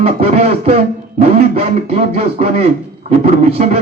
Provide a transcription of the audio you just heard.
కొరి వస్తే మళ్ళీ దాన్ని క్లియర్ చేసుకొని ఇప్పుడు మిషనరీ.